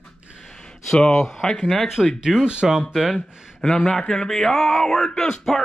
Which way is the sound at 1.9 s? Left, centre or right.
Centre.